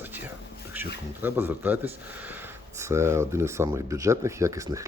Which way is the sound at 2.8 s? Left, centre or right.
Centre.